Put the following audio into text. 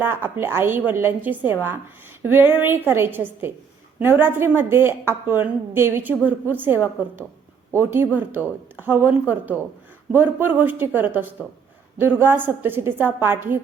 आपल्या आई वडिलांची सेवा वेळोवेळी करायची असते. नवरात्रीमध्ये आपण देवीची भरपूर सेवा करतो, ओटी भरतो, हवन करतो, भरपूर गोष्टी करत असतो. दुर्गा सप्तशतीचा पाठही.